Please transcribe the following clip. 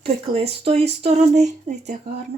Пекли з тої сторони. Дивіться, як гарно.